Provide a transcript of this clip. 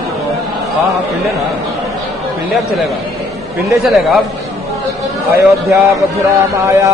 हाँ हाँ, पिंडे ना, पिंडे अब चलेगा, पिंडे चलेगा अब। अयोध्या मथुरा माया।